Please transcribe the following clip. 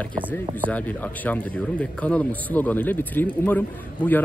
Herkese güzel bir akşam diliyorum ve kanalımın sloganıyla bitireyim. Umarım bu